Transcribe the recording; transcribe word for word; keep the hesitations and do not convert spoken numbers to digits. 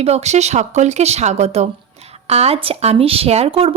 বক্সে সকলকে স্বাগত। আজ আমি শেয়ার করব।